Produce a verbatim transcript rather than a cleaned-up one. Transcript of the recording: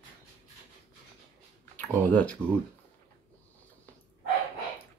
Oh, that's good.